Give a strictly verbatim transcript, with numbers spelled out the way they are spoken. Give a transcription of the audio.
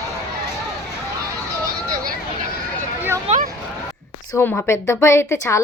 So మా పెద్దబ్బాయి అయితే చాలా.